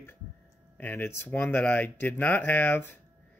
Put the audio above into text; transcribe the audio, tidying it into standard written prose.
And it's one that I did not have.